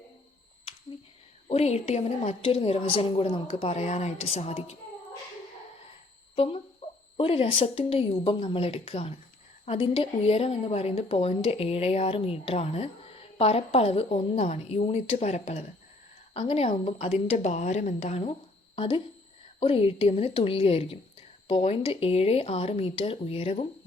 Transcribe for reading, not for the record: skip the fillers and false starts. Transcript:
ഇനി ഒരു ATMന് മറ്റൊരു നിർവചനം കൂടെ നമുക്ക് പറയാനായിട്ട് സാധിക്കും. ഇപ്പം ഒരു രസത്തിന്റെ രൂപം നമ്മൾ എടുക്കുകയാണ്. അതിന്റെ ഉയരം എന്ന് പറയുന്നത് 0.76 മീറ്ററാണ്. പരപ്പളവ് 1 ആണ്, യൂണിറ്റ് പരപ്പളവ്. അങ്ങനെയാകുമ്പം അതിന്റെ ഭാരം എന്താണോ അത് ഒരു ATMന് തുല്യമായിരിക്കും. 0.76 മീറ്റർ ഉയരവും.